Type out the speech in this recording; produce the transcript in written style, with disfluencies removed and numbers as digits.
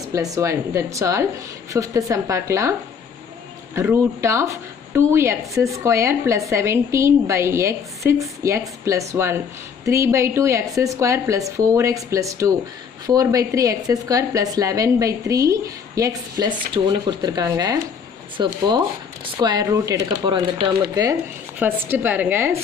Plus 1. That's all. Fifth sum பார்க்கலாம். Root of 2x square plus 17 by x 6x plus 1, 3 by 2 x square plus 4x plus 2, 4 by 3 x square plus 11 by 3 x plus 2ன்னு கொடுத்துருக்காங்க. So இப்போது square root எடுக்க போகிறோம் அந்த டேர்முக்கு. First பாருங்கள்.